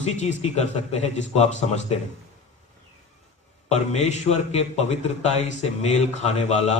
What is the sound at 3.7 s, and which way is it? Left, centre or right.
A man's voice, left.